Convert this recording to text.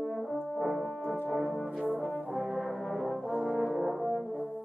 (no speech)